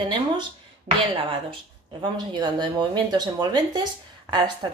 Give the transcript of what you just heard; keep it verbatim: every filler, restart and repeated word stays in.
Tenemos bien lavados. Nos vamos ayudando de movimientos envolventes hasta